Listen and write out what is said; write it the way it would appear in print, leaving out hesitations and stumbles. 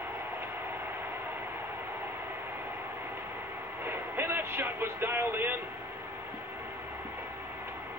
And that shot was dialed in.